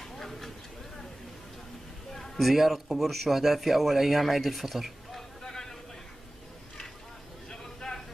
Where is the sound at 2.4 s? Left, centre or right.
Centre.